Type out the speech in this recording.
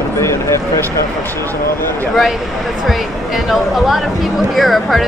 Be and have press conferences and all that. Yeah. Right, that's right. And a lot of people here are part of